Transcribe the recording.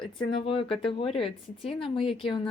Ціновою категорією, цінами, які у нас.